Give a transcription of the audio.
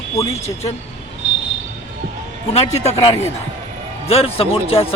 Police station कुणाची तक्रार घेणार? जर समोरच्या